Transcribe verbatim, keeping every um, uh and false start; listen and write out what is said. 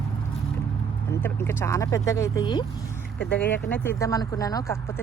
అంత ఇంకా చాలా పెద్దగా అవుతాయి. పెద్దగా అయ్యాకనే తీద్దాం అనుకున్నాను, కాకపోతే.